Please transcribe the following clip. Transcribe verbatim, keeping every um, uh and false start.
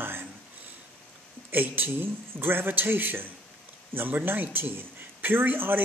Eighteen, gravitation. Number nineteen, periodic.